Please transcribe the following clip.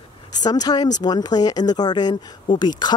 Sometimes one plant in the garden will be